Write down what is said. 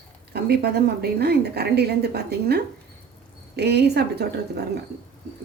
கம்பி பதம் அப்படின்னா இந்த கரண்டிலேருந்து பார்த்தீங்கன்னா லேசாக அப்படி தொட்டுறது பாருங்கள்.